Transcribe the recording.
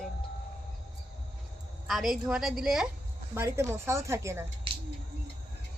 আর এই ধোঁয়াটা দিলে বাড়িতে মশাও থাকে না।